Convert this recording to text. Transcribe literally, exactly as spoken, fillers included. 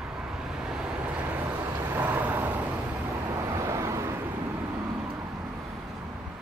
(no speech)